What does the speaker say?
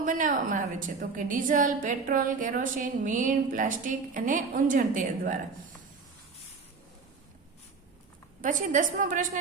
બનાવવામાં આવે છે? તો કે diesel, petrol, kerosene, મીણ, પ્લાસ્ટિક અને ઊંજણ તેલ દ્વારા. પછી 10મો પ્રશ્ન.